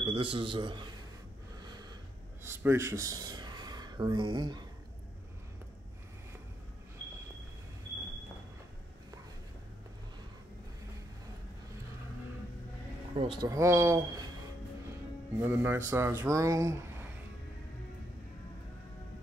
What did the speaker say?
But this is a spacious room. Across the hall, another nice sized room.